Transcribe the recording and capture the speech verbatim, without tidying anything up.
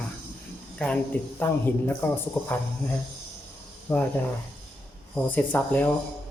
การติดตั้งหินแล้วก็สุขภัณฑ์นะฮะ ว่าจะ พอเสร็จสับแล้ว